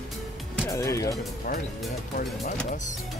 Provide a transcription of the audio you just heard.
Yeah, there you go. Party. We have a party on my bus.